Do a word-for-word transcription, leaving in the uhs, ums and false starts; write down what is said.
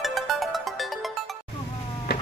(no speech)